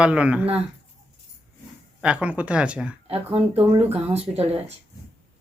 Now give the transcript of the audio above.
পারলো না? না। এখন কোথায় আছে? এখন তমলুক হসপিটালে আছে।